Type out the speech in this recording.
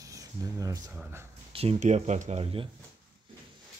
Shunday narsa mana. Kempiya parklarga.